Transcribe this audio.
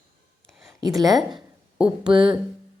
இதில் உப்பு,